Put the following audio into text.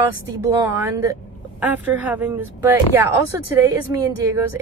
Frosty blonde after having this. But yeah, also today is me and Diego's